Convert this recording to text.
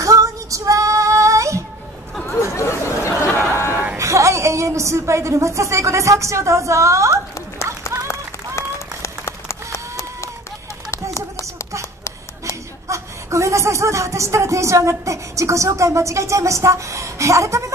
こんにちは。はい、永遠のスーパーアイドル松田聖子です。拍手をどうぞ。大丈夫でしょうか。あ、ごめんなさい、そうだ、私ったらテンション上がって自己紹介間違えちゃいました。改め